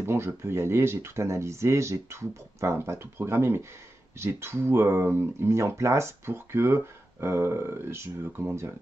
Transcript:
Bon, je peux y aller, j'ai tout analysé, j'ai tout, enfin pas tout programmé, mais j'ai tout mis en place pour que, comment dire,